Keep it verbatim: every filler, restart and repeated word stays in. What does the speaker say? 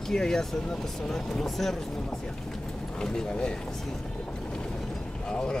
Aquí ya se nota solamente los cerros nomás ya. Ah, mira, ve. Sí. Ahora.